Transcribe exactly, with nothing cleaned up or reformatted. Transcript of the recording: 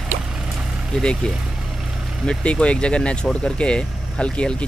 ये देखिए, मिट्टी को एक जगह न छोड़ करके हल्की हल्की।